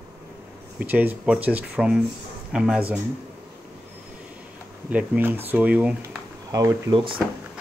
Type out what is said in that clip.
which I purchased from Amazon. Let me show you how it looks.